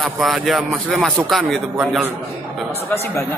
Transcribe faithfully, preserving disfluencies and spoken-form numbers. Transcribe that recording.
Apa aja maksudnya masukan gitu, bukan jalan. Masukan sih banyak.